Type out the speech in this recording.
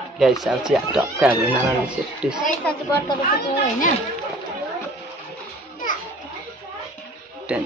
Guys अब चाहिँ टक्क हाम्रो नानाले सेट्टी। गाइस आज व्रत बसेको होइन।